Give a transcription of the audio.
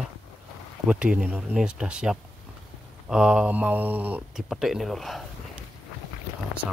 Gede ini lur. Ini sudah siap mau dipetik nih lur.